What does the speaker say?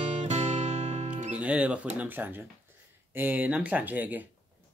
Ngibingelele bafowethu namhlanje. Namhlanje ke.